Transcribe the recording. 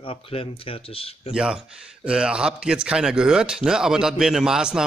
Abklemmen, fertig. Genau. Ja, habt jetzt keiner gehört, ne? Aber das wäre eine Maßnahme.